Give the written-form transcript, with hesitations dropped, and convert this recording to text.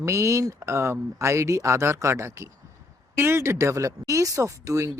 Main ID Aadhaar കാർഡാക്കി. Skilled development, ease of doing.